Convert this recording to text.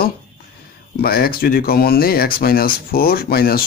বা এক্স যদি কমন নেই, x minus 4 minus.